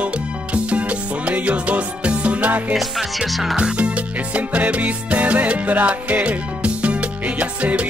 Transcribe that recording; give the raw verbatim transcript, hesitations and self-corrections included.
Son ellos dos personajes. Espacio Sonoro. Él siempre viste de traje, ella se viste.